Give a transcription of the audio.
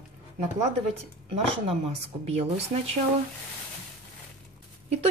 Накладывать нашу намазку белую сначала. И